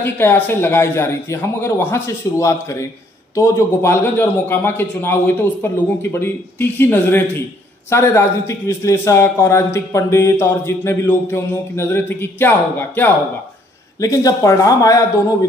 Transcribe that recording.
की कयासें लगाई जा रही थी। हम अगर वहां से शुरुआत करें तो जो गोपालगंज और मोकामा के चुनाव हुए थे उस पर लोगों की बड़ी तीखी नजरें थी। सारे राजनीतिक विश्लेषक और राजनीतिक पंडित और जितने भी लोग थे उन लोगों की नजरें थी कि क्या होगा क्या होगा। लेकिन जब परिणाम आया दोनों।